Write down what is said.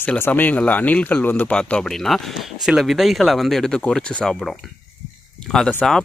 சில சமயங்களில் அணில்கள் வந்து பார்த்தோம் அப்படின்னா சில விதைகளை வந்து எடுத்து கொறித்து சாப்பிடும். அதை.